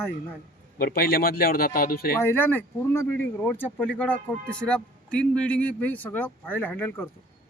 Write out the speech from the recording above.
नाही नाही. बरं, पहिल्या मजल्यावर जाता, दुसऱ्या? पहिल्या नाही, पूर्ण बिल्डिंग रोडच्या पलीकडं तिसऱ्या तीन बिल्डिंग मी सगळं फाईल हँडल करतो.